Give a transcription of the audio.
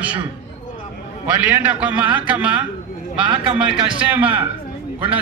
Walienda kwa mahakama, mahakama ikasema kuna